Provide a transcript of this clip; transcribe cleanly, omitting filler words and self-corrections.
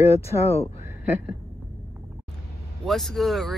Real talk. What's good,